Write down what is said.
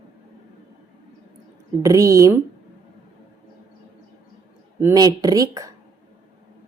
Dream, metric.